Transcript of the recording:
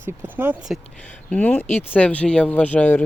15. Ну і це вже, я вважаю,